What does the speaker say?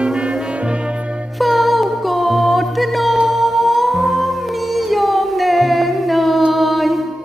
เฝ้ากอดถนอมมิยอมแนงนาย